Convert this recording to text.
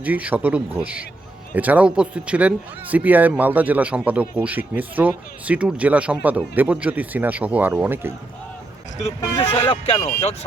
শতরূপ ঘোষ। এছাড়াও উপস্থিত ছিলেন সিপিআইএম মালদা জেলা সম্পাদক কৌশিক মিশ্র, সিটুর জেলা সম্পাদক দেবজ্যোতি সিনহা সহ আরও অনেকেই। কিন্তু পুলিশের সয়লাভ কেন? যখন